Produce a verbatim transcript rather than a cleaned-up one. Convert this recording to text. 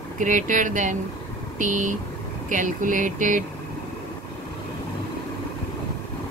Greater than T calculated.